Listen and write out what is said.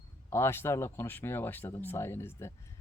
Ağaçlarla konuşmaya başladım sayenizde.